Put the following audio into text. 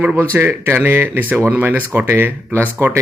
বলছে tan A নিচে 1 minus cot A plus cot.